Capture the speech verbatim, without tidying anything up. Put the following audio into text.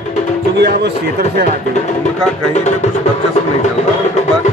क्योंकि आप उस क्षेत्र से आते हैं। उनका कहीं पे कुछ वर्चस्व नहीं चल रहा, उनका।